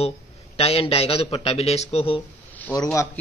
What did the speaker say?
Tie and die का दुपट्टा भी ले सको हो और वो आपकी।